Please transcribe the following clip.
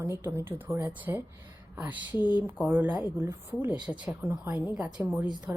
অনেক টমেটো ধরেছে। আর শিম, করলা এগুলো ফুল এসেছে, এখনো হয়নি। গাছে মরিচ ধরা।